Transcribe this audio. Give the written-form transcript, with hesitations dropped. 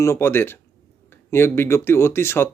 পদের নিয়োগ বিজ্ঞপ্তি অতি।